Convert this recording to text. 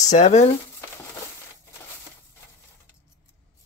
7.